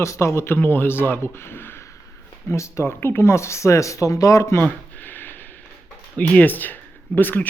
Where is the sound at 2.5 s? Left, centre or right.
Left.